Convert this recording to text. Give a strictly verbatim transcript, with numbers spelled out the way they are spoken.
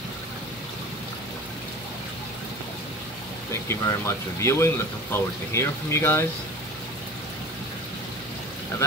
Thank you very much for viewing. Looking forward to hearing from you guys. Have